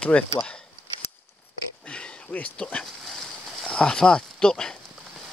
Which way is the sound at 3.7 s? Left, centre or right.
Left.